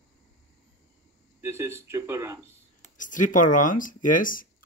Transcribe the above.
This is stripper rams. Stripper rams, yes.